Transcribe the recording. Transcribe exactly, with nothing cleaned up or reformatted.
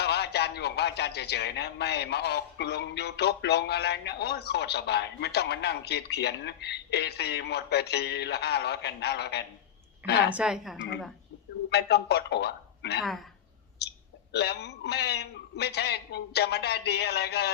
พระอาจารย์อยู่ของพระอาจารย์เฉยๆนะไม่มาออกลง ยูทูบ ลงอะไรนะโอ้ยโคตรสบาย ไม่ต้องมานั่งขีดเขียน เอ ซี หมดไปทีละห้าร้อยแผ่นห้าร้อยแผ่น ค่ะใช่ค่ะพระอาจารย์ ไม่ต้องปวดหัวนะ ค่ะ แล้วไม่ไม่ใช่จะมาได้ดีอะไรก็